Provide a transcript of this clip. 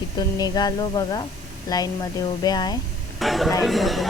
इथून निघालो बघा, लाईनमध्ये उभे आहे. लाईनमधून.